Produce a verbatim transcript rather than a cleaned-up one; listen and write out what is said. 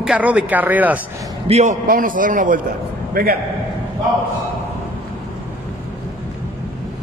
Carro de carreras. Vio, vámonos a dar una vuelta. Venga, vamos.